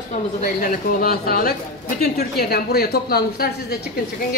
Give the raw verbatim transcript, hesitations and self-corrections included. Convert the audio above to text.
Ustamızı da ellerine koluna sağlık. Bütün Türkiye'den buraya toplanmışlar. Siz de çıkın çıkın.